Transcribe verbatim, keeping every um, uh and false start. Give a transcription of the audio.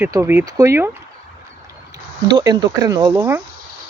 Щитовидкою до ендокринолога.